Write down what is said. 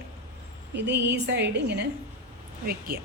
ഇത് ഈ സൈഡ് ഇങ്ങനെ വെക്കുക.